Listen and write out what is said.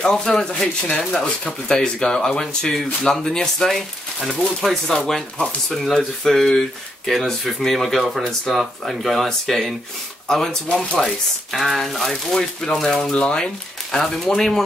After I went to H&M, that was a couple of days ago, I went to London yesterday, and of all the places I went, apart from spending loads of food, getting loads of food for me and my girlfriend and stuff, and going ice skating, I went to one place, and I've always been on there online, and I've been wanting one.